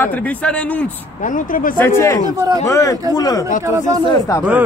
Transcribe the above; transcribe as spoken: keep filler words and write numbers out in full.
Ar trebui să renunți. Dar nu trebuie să De ce? Bă, pulă! Dar tu zis ăsta, bă.